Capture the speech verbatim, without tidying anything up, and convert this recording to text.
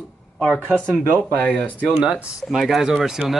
Are custom built by uh, Steel Nuts. My guys over at Steel Nuts.